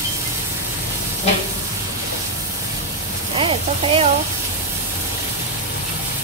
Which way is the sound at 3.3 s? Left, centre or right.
Centre.